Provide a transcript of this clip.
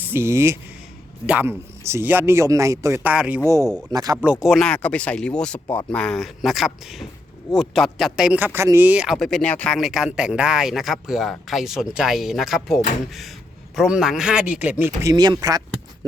สี ดำสียอดนิยมใน Toyota r e v o นะครับโลโก้หน้าก็ไปใส่ r e v o Sport มานะครับ อู้จอดจัดเต็มครับคันนี้เอาไปเป็นแนวทางในการแต่งได้นะครับเผื่อใครสนใจนะครับผม พรมหนัง 5D เกล็ดมีพรีเมียมพลัส